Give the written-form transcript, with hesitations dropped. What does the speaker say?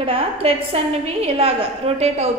ఇక్కడ థ్రెడ్స్ అన్నవి ఇలాగ రొటేట్ అవుతూ.